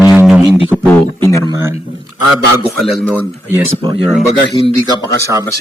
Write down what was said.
Yun yung hindi ko po pinirmahan. Ah, bago ka lang noon. Yes po, Your Honor. Kumbaga, hindi ka pa kasama sa